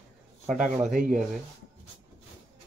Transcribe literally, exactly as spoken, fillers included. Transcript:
ફટાકડો થઈ ગયો છે.